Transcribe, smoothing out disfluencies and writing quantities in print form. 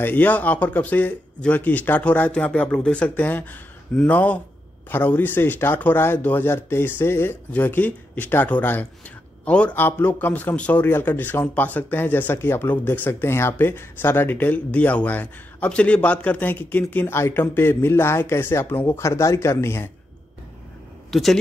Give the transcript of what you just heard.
यह ऑफर कब से जो है कि स्टार्ट हो रहा है, तो यहाँ पे आप लोग देख सकते हैं 9 फरवरी से स्टार्ट हो रहा है, 2023 से जो है कि स्टार्ट हो रहा है। और आप लोग कम से कम 100 रियाल का डिस्काउंट पा सकते हैं, जैसा कि आप लोग देख सकते हैं यहाँ पे सारा डिटेल दिया हुआ है। अब चलिए बात करते हैं कि किन किन आइटम पे मिल रहा है, कैसे आप लोगों को खरीदारी करनी है। तो चलिए।